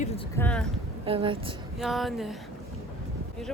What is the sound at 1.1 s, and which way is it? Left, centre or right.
Speech, centre.